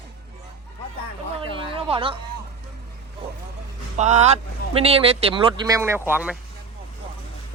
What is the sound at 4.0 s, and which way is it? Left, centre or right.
Speech, centre.